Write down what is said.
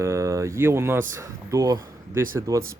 Є у нас до 1025.